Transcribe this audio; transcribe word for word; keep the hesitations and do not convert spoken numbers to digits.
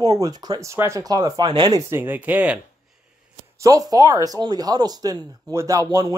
Would scratch and claw to find anything they can. So far, it's only Huddleston with that one win.